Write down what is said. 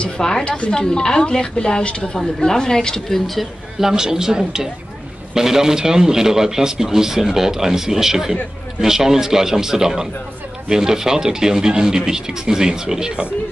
Vaart kunt u een uitleg beluisteren van de belangrijkste punten langs onze route. Meine Damen und Herren, Rederei Plus begrüßt Sie an Bord eines ihrer Schiffe. Wir schauen uns gleich Amsterdam an. Während der Fahrt erklären wir Ihnen die wichtigsten Sehenswürdigkeiten.